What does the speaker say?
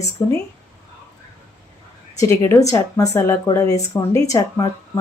వేసుకుని చిటికెడు చాట్ మసాలా కూడా వేసుకోండి. చాట్